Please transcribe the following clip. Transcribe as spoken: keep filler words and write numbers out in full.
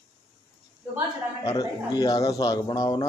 और घिया का साग बनाओ ना।